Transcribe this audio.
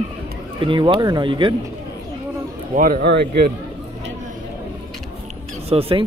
You need water or no? You good? Water. Water. All right, good. So same.